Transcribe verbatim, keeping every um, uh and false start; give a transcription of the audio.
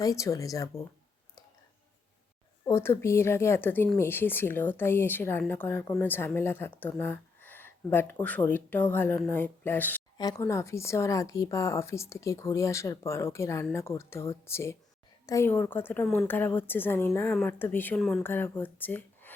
তাই চলে যাব। ও তো বিয়ের আগে এতদিন মেসে ছিল, তাই এসে রান্না করার কোনো ঝামেলা থাকতো না। বাট ও শরীরটাও ভালো নয়, প্লাস এখন অফিস যাওয়ার আগে বা অফিস থেকে ঘুরে আসার পর ওকে রান্না করতে হচ্ছে, তাই ওর কতটা মন খারাপ হচ্ছে জানি না, আমার তো ভীষণ মন খারাপ হচ্ছে।